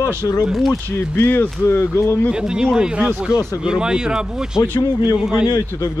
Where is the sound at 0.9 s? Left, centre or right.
Left.